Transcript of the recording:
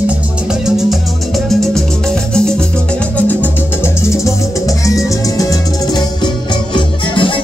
Ni bello, ni feo, ni tiene, ni rico, ni es ni macho, ni alto, ni bajo.